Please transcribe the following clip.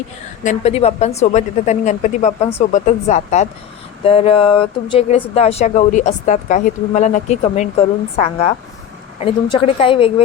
गणपती बाप्पांसोबत येतात आणि गणपती बाप्पांसोबतच जातात. तर तुमच्या इकडे सुद्धा अशा गौरी असतात का, हे तुम्ही मला नक्की कमेंट करून सांगा. आणि तुमच्याकडे काही वेगवेगळे.